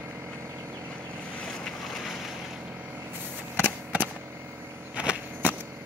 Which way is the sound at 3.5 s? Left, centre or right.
Right.